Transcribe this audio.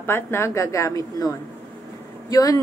Na gagamit nun. Yun.